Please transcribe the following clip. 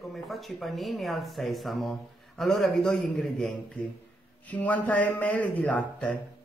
Come faccio i panini al sesamo? Allora vi do gli ingredienti. 50 ml di latte,